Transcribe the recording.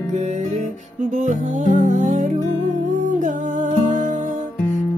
बुहारूंगा।